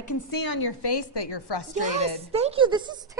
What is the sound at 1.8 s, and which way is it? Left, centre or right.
A woman's voice, centre.